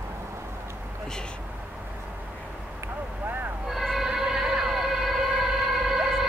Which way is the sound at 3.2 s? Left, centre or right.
Right.